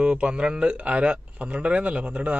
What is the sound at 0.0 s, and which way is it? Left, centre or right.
Speech, right.